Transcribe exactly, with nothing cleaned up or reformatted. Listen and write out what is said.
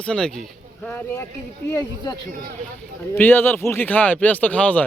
আছে নাকি? হ্যাঁ রে, এক কেজি পেঁয়াজ একশো টাকা। পেঁয়াজ আর ফুল কি খায়? পেঁয়াজ তো খাওয়া যায়।